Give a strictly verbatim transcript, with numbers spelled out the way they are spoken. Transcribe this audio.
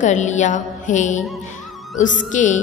कर लिया है। उसके।